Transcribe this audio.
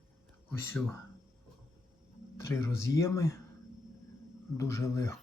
Ось три роз'єми. Дуже легко.